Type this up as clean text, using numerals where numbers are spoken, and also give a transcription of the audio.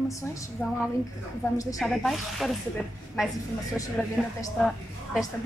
Informações, vão ao link que vamos deixar abaixo para saber mais informações sobre a venda desta.